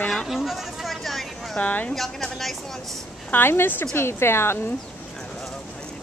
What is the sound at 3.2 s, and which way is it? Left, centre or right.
A woman's voice, left.